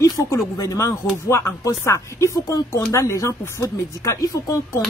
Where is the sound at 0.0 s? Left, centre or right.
Left.